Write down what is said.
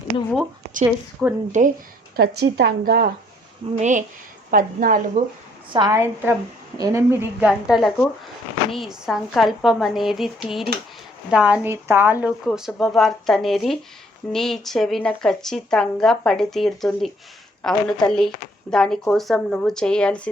నువ్వు చేసుకుంటే ఖచ్చితంగా మే 14 సాయంత్రం 8 గంటలకు నీ సంకల్పం అనేది తీరి దాని తాలూకు శుభవార్త అనేది నీ చెవిన ఖచ్చితంగా పడి తీరుతుంది. అవును తల్లి, దానికోసం నువ్వు చేయాల్సి.